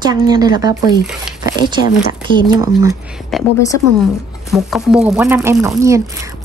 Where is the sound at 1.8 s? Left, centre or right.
Left.